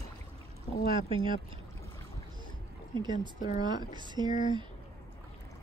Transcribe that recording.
Lapping up against the rocks here.